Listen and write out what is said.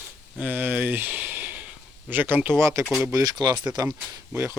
Вже кантувати, коли будеш класти там, бо я